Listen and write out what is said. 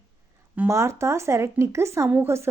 Martha செரட்னிக்கு சமூக.